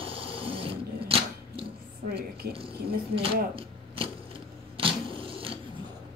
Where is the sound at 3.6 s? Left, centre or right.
Right.